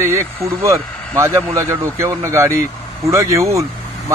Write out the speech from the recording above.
एक फूटभर माझ्या मुलाच्या डोक्यावरनं गाडी पुढं घेऊन.